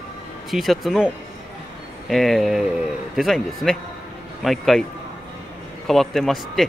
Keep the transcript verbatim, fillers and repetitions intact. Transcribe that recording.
T シャツの、えー、デザインですね。毎回変わってまして。